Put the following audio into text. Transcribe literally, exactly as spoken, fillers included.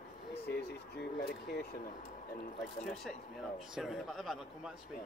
He says he's due medication in, in like the next Two seconds, mate. I'll just get him in the back of the van. I'll come back and speak.